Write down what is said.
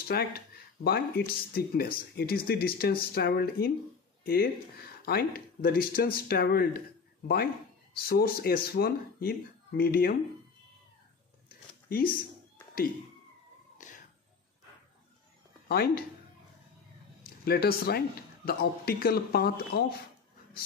Subtract by its thickness. It is the distance traveled in air, and the distance traveled by source S1 in medium is T. And let us write the optical path of